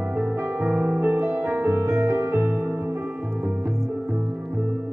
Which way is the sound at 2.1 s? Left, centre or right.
Right.